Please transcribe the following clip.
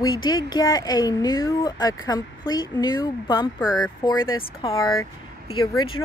We did get a complete new bumper for this car. The original